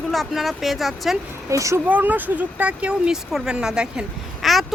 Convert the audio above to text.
আপনারা পেয়ে যাচ্ছেন। এই সুবর্ণ সুযোগটা কেউ মিস করবেন না। দেখেন এত।